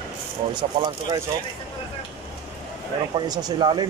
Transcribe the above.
Oh, isa pa lang to guys, oh. Meron pang isa sa ilalim.